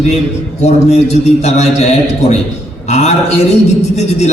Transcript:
কর্মে যদি তারা এটা অ্যাড করে আর এরই ভিত্তিতে যদি।